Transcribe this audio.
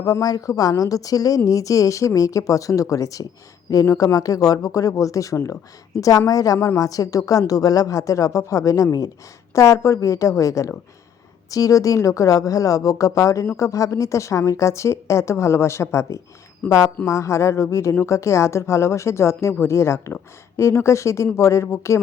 বাবা মায়ের খুব আনন্দ, ছেলে নিজে এসে মেয়েকে পছন্দ করেছে। রেণুকা মাকে গর্ব করে বলতে শুনল, জামাইয়ের আমার মাছের দোকান, দুবেলা ভাতের অভাব হবে না মেয়ের। তারপর বিয়েটা হয়ে গেল। চিরদিন লোকের অবহেলা অবজ্ঞা পাওয়া রেণুকা ভাবেনি তার স্বামীর কাছে এত ভালোবাসা পাবে। বাপ মা হারা রবি রেণুকাকে আদর ভালোবাসা যত্নে ভরিয়ে রাখলো। রেণুকা সেদিন বরের বুকে।